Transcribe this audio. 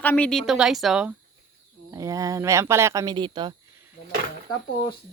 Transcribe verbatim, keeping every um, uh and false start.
Kami dito, guys, oh. Ayan, may ampalaya kami dito. Dalawa. Tapos,